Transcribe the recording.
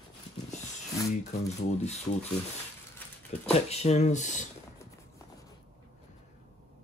You see, comes with all these sorts of protections.